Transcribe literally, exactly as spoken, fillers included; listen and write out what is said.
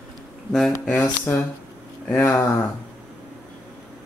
Né? Essa é a